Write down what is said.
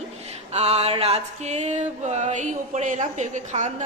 আর আজকে এই ওপরে এলাম, পেউকে খাওয়ান।